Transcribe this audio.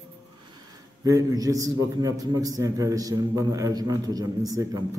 Ve ücretsiz bakım yaptırmak isteyen kardeşlerim bana Ercüment Hocam Instagram